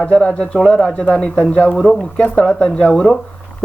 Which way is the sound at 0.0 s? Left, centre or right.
Left.